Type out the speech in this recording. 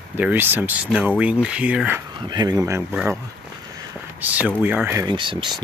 There is some snowing here. I'm having my umbrella. So we are having some snow.